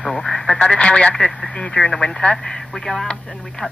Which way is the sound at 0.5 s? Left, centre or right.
Left.